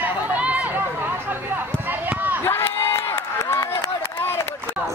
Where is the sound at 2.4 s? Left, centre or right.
Left.